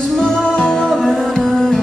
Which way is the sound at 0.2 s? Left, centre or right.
Centre.